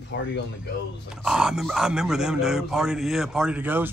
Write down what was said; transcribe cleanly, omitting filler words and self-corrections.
Party on the Goes. Like, oh, I remember them, dude. Party to Goes.